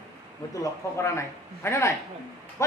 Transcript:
মইতো লক্ষ্য কৰা নাই, হয়নে নাই?